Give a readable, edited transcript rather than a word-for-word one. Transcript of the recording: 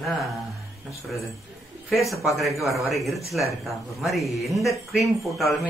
என்ன சொல்றது, ஃபேஸை பார்க்குறதுக்கு வர வர எரிச்சலாக இருக்குடா. ஒரு மாதிரி எந்த க்ரீம் போட்டாலுமே.